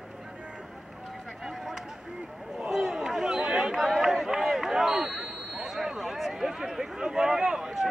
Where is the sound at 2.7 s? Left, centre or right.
Centre.